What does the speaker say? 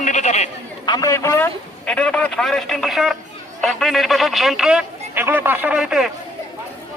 নিভে যাবে। আমরা এগুলো, এটার বলে ফায়ার এক্সটিংগুইশার, অগ্নি নির্বাপক যন্ত্র, এগুলো বাসা বাড়িতে।